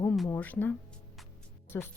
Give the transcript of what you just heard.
Можна.